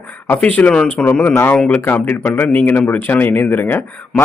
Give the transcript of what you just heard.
Official announce பண்ணும்போது நான் உங்களுக்கு அப்டேட் பண்ணுறேன். நீங்கள் நம்மளோட சேனலை இணைந்துருங்க.